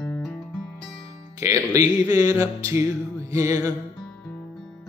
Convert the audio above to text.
Can't leave it up to him.